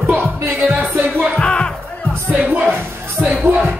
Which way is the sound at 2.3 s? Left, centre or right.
Right.